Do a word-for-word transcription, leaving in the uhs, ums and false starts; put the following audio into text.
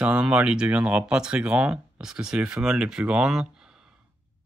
Un mâle, il deviendra pas très grand parce que c'est les femelles les plus grandes.